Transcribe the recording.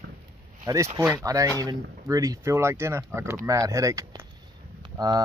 At this point, I don't even really feel like dinner. I've got a mad headache.